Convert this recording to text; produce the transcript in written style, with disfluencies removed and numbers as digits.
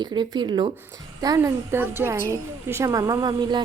तिकडे फिरलो. त्यानंतर जे आहे क्रिशा मामा मामीला.